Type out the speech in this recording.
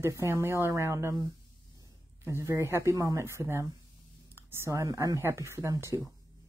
Their family all around them. It was a very happy moment for them. So I'm happy for them too.